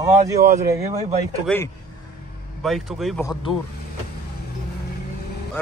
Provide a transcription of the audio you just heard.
आवाज ही आवाज रह गई भाई, बाइक तो गई, बाइक तो गई बहुत दूर।